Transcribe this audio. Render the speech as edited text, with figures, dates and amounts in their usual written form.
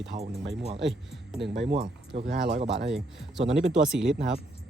เทา1ใบม่วง เอ้ย1ใบม่วงก็คือ 500 กว่าบาทนั่นเอง ส่วนตัวนี้เป็นตัว 4 ลิตรนะครับ